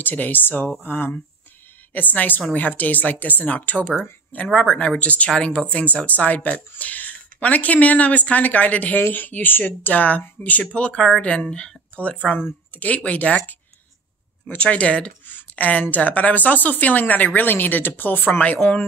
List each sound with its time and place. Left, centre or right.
0.0 s speech: left
14.6 s speech: left
15.2 s a sound: left
15.8 s speech: left